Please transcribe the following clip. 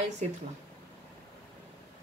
Oil சேர்த்துக்கலாம்.